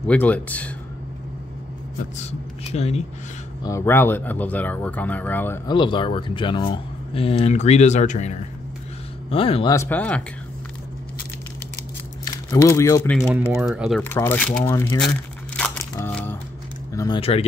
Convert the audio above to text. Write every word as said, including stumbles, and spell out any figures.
Wiglett. That's shiny. Uh, Rowlet. I love that artwork on that Rowlet. I love the artwork in general. And Greta's our trainer. All right, last pack. I will be opening one more other product while I'm here. Uh, and I'm gonna try to get